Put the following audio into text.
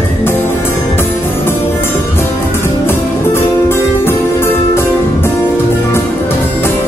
(no speech)